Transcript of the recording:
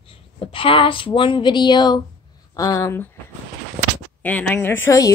The past one video, and I'm gonna show you.